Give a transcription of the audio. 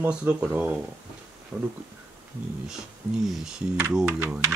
マスだから、6、2、2、4、6、4、2。